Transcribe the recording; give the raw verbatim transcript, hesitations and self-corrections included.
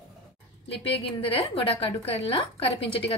ලිපේ ගින්දර ගොඩක් අඩු කරලා කරපිංච ටිකත්.